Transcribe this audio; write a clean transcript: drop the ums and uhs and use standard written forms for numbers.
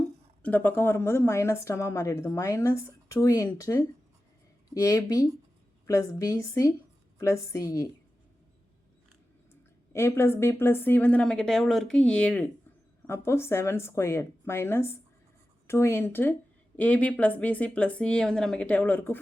இந்த பக்கம் வரும்போது மைனஸ் டர்மாக மாறிடுது. Minus two into AB plus BC plus CA. A plus B plus C வந்து நம்மக்கிட்ட எவ்வளோ இருக்குது? ஏழு. அப்போது seven square minus two into AB plus BC plus CA வந்து நம்மக்கிட்ட எவ்வளோ இருக்குது?